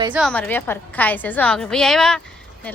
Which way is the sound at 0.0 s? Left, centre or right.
Centre.